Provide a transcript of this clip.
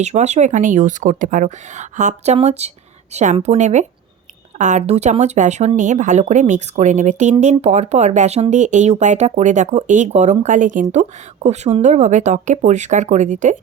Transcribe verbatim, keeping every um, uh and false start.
Face ওয়াশও এখানে use করতে পারো। হাফ চামচ শ্যাম্পু নেবে আর দু চামচ বেসন নিয়ে ভালো করে মিক্স করে নেবে। তিন দিন পর পর বেসন দিয়ে এই উপায়টা করে দেখো, এই গরমকালে কিন্তু খুব সুন্দরভাবে ত্বককে পরিষ্কার করে দিতে।